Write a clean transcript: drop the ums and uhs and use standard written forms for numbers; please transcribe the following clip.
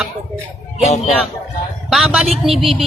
Yan lang. Babalik ni Bibi.